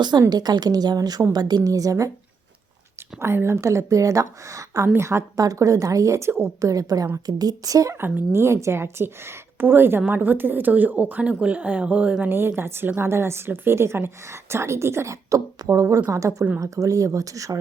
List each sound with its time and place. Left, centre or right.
0.2 s a woman's voice: right
3.2 s a woman's voice: right
8.0 s a woman's voice: right